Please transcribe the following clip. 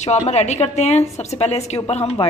Shawarma ready करते हैं। सबसे पहले इसके ऊपर हम